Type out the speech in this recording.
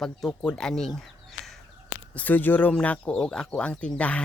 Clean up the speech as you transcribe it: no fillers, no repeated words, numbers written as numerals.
Pagtukod aning studio room nako og ako ang tindahan.